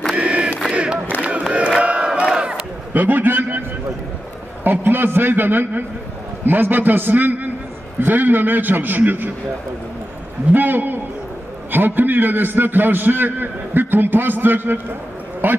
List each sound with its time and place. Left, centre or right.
0.1 s battle cry: right
1.2 s crowd: right
1.8 s battle cry: right
2.9 s a sound: right
4.6 s a man's voice: right
10.5 s a man's voice: right